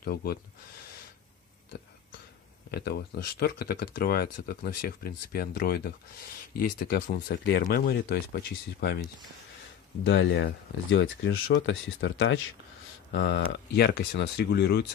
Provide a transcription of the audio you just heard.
Что угодно. Так, это вот наша шторка так открывается, как на всех, в принципе, андроидах. Есть такая функция Clear Memory, то есть почистить память. Далее сделать скриншот, Assisted Touch. Яркость у нас регулируется.